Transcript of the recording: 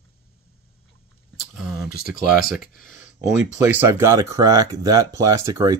Just a classic. Only place I've got a crack, that plastic right